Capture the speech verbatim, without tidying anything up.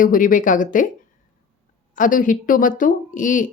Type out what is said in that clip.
ಹುರಿಬೇಕಾಗುತ್ತೆ. ಅದು ಹಿಟ್ಟು ಮತ್ತು ಈ.